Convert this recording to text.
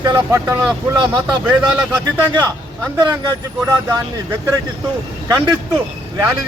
పట్టణంలో కుల మత భేదాలకు అతీతంగా అందరం కలిసి కూడా దాన్ని వ్యతిరేకిస్తూ ఖండిస్తూ ర్యాలీ.